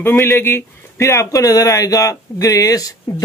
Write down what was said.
मिलेगी। फिर आपको नजर आएगा ग्रेस।